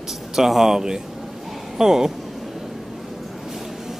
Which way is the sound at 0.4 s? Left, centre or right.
Centre.